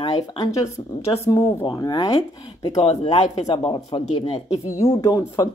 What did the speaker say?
Life and just move on, right? Because life is about forgiveness. If you don't forgive